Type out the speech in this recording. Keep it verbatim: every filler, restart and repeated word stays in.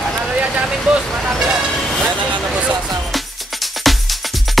Panalo yan sa amin, boss. Panalo yan. Yan ang ano ko sa asawa.